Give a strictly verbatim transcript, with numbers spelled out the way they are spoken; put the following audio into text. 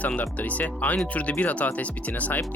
Standartları ise aynı türde bir hata tespitine sahip.